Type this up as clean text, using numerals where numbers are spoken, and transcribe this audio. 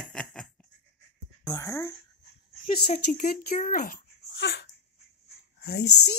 Her? You're such a good girl. I see.